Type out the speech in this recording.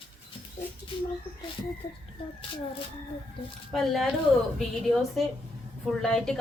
അപ്പം എല്ലാവരും വീഡിയോസ് ഫുള്ളായിട്ട്.